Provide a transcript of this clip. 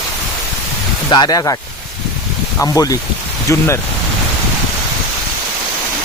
दाऱ्याघाट, Amboli, Junnar.